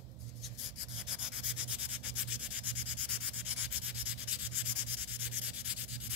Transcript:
(no speech)